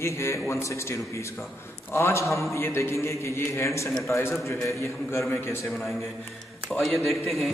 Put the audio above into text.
ये है 160 रुपीज़ का। आज हम ये देखेंगे कि ये हैंड सैनिटाइज़र जो है ये हम घर में कैसे बनाएंगे। तो आइए देखते हैं।